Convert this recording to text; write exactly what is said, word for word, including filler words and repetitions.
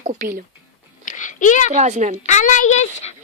Купили. И Разное. Она есть.